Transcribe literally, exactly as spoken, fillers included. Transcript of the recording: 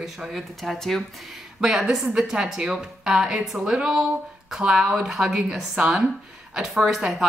Show you the tattoo. But yeah, this is the tattoo. Uh, it's a little cloud hugging a sun. At first I thought